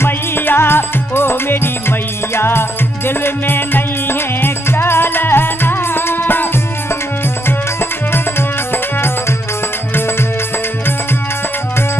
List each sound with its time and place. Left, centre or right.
0.0 s music: left
8.1 s music: left